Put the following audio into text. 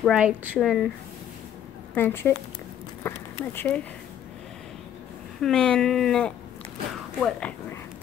Right to and metric, man, whatever.